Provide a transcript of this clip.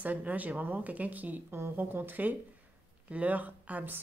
Là, j'ai vraiment quelqu'un qui ont rencontré leur âme.